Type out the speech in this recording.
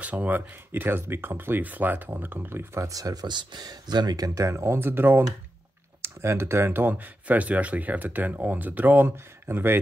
Somewhere. It has to be completely flat, on a completely flat surface. Then we can turn on the drone, and to turn it on, first you actually have to turn on the drone and wait.